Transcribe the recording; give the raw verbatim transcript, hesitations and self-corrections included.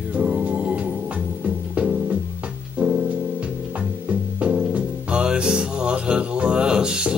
You. I thought at last.